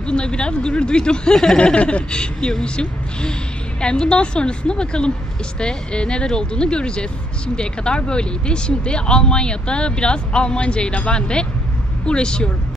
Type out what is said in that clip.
Bununla biraz gurur duydum diyormuşum. Yani bundan sonrasında bakalım işte neler olduğunu göreceğiz. Şimdiye kadar böyleydi. Şimdi Almanya'da biraz Almanca ile ben de uğraşıyorum.